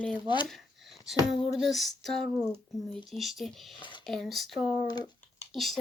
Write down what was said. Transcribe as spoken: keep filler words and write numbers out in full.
Var. Sonra burada Star Rock muydu? İşte um, Star işte.